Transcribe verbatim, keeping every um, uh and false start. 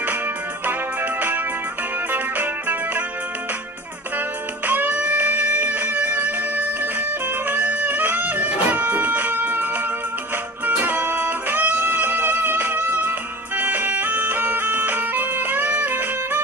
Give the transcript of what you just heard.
(no speech)